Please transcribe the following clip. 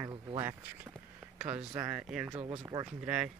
I left because Angela wasn't working today.